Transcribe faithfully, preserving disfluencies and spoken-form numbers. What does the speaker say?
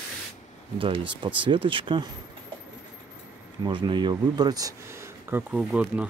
Да, есть подсветочка. Можно ее выбрать как угодно.